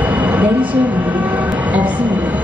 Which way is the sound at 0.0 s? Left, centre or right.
Right.